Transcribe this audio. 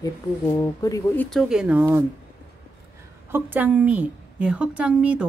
예쁘고, 그리고 이쪽에는 흑장미, 예, 흑장미도